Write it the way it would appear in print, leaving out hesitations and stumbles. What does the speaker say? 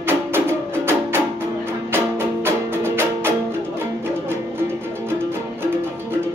(no speech)